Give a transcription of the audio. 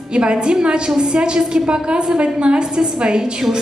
И Вадим начал всячески показывать Насте свои чувства.